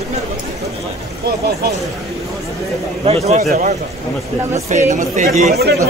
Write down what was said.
नमस्ते सर। नमस्ते। नमस्ते। नमस्ते जी।